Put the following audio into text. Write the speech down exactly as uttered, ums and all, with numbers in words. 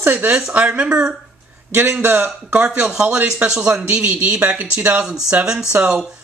Say this, I remember getting the Garfield holiday specials on D V D back in two thousand seven, so